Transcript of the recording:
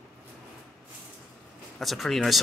That's a pretty nice